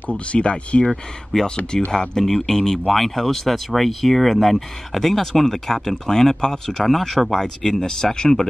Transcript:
Cool to see that here. We also do have the new Amy Winehouse that's right here. And then I think that's one of the Captain Planet Pops, which I'm not sure why it's in this section, but